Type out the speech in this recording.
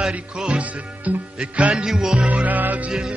Ari kose eka ntiworavye.